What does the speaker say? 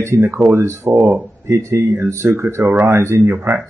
The causes for piti and sukha to arise in your practice.